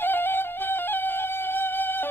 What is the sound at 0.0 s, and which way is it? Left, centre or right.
Music, left.